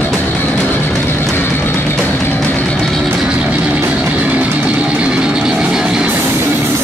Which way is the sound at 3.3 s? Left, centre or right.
Centre.